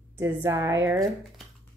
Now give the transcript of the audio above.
Desire.